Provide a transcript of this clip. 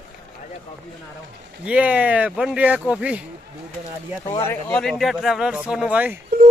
ये बन रही है कॉफी। हमारे all India traveller Sonu भाई।